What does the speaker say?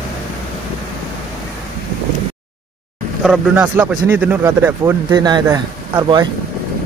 Tarap duna slap ka chini tæ nut ka tæ de phone, tæ nai tæ. Ar boy.